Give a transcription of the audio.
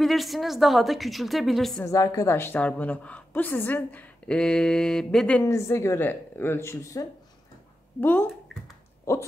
Bilirsiniz, daha da küçültebilirsiniz arkadaşlar bunu. Bu sizin bedeninize göre ölçülsün. Bu